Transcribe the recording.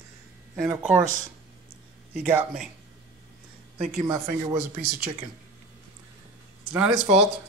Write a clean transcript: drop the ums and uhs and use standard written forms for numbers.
And of course, he got me, thinking my finger was a piece of chicken. It's not his fault.